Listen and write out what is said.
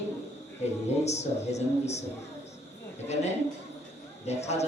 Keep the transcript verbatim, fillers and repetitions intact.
সেই ঈশ্বৰ, সেইজনক ঈশ্বৰ। সেইকাৰণে দেখা।